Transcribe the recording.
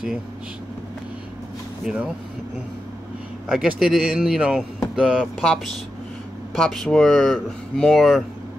See, you know, I guess they didn't, you know, the pops were more.